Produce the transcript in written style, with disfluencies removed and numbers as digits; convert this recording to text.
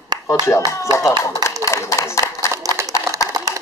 Chodź, Janek, zapraszam.